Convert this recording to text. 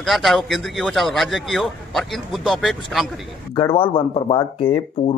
सरकार चाहे वो केंद्र की हो चाहे वो राज्य की हो, और इन मुद्दों पे कुछ काम करेगी। गढ़वाल वन प्रभाग के पूर्व।